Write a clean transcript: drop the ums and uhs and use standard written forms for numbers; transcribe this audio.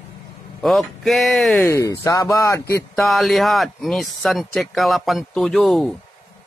Oke, sahabat, kita lihat Nissan CK87.